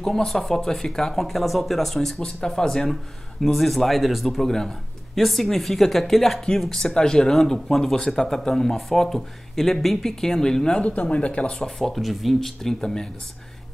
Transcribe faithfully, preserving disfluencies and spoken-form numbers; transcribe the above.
Como a sua foto vai ficar com aquelas alterações que você está fazendo nos sliders do programa. Isso significa que aquele arquivo que você está gerando quando você está tratando uma foto, ele é bem pequeno, ele não é do tamanho daquela sua foto de vinte, trinta megas.